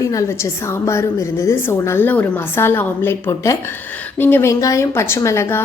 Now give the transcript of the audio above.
நாள் வச்ச சாம்பாரும் இருந்தது. ஸோ நல்ல ஒரு மசாலா ஆம்லேட் போட்டேன். நீங்கள் வெங்காயம், பச்சை மிளகாய்,